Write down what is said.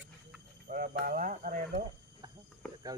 Bala-bala karedo.